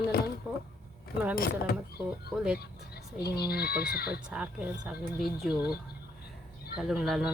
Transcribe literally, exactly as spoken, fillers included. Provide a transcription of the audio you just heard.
Na lang po. Maraming salamat po ulit sa inyong pag-support sa akin, sa aking video. Lalong-lalo.